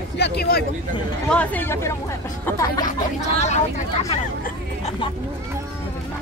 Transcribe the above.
Yo aquí voy. Vos sí, yo quiero mujer.